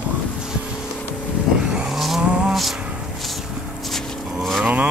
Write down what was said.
Oh, I don't know.